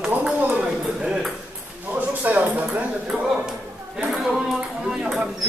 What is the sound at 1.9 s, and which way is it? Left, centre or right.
Speech, right.